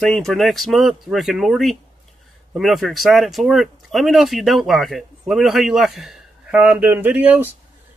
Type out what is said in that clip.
Theme for next month, Rick and Morty. Let me know if you're excited for it. Let me know if you don't like it. Let me know how you like how I'm doing videos.